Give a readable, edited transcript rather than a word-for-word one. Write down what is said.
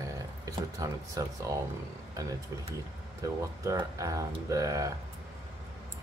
It will turn itself on and it will heat the water, and.